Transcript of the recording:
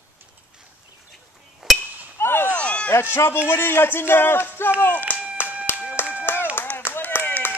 Oh! That's trouble, Woody. That's in there. That's trouble.